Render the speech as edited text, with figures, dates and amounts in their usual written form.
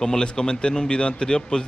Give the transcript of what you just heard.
Como les comenté en un video anterior, pues